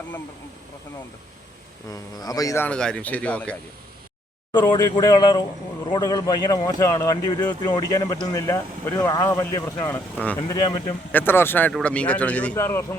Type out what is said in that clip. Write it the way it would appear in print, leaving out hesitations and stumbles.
പ്രശ്നമുണ്ട്. അപ്പോൾ ഇതാണ് കാര്യം. ശരി, ഓക്കെ. റോഡിൽ കൂടെയുള്ള റോഡുകൾ ഭയങ്കര മോശമാണ്. വണ്ടി ഒരു വിധത്തിലും ഓടിക്കാനും പറ്റുന്നില്ല. ഒരു വലിയ പ്രശ്നമാണ്. എന്ത് ചെയ്യാൻ പറ്റും? എത്ര വർഷമായിട്ട് ഇവിടെ മീൻ കച്ചവടം ചെയ്യുന്നു? 26 വർഷം.